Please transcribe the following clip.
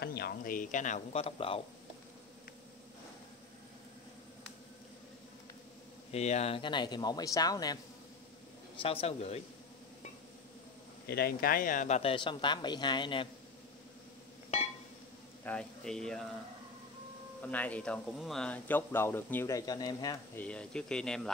Cánh nhọn thì cái nào cũng có tốc độ. Thì cái này thì 1m6 anh em, 6,6 rưỡi. Thì đây cái 3T6872 anh em. Rồi thì hôm nay thì Toàn cũng chốt đồ được nhiêu đây cho anh em ha. Thì trước khi anh em lại.